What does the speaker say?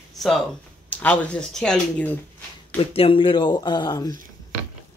So I was just telling you with them little.